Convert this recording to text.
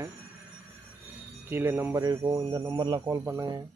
கீழே நம்பர் இருக்கும், இந்த நம்பரில் கால் பண்ணுங்கள்.